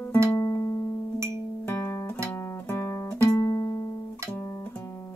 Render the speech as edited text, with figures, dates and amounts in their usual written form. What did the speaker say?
(no speech)